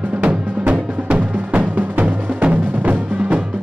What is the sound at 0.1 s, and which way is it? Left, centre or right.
Music, right.